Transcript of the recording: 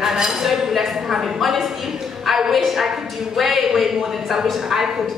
And I'm so blessed to have him. Honestly, I wish I could do way, way more than this. I wish I could.